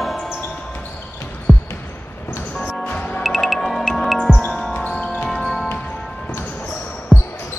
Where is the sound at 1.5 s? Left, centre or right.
Centre.